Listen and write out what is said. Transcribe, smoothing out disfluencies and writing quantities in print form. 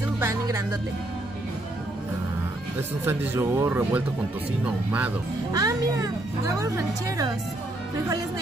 Un pan grandote. Ah, es un sándwich de huevo revuelto con tocino ahumado. Ah, mira, huevos rancheros, frijoles.